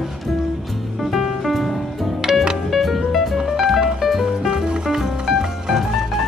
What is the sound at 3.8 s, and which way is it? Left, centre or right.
Music, centre.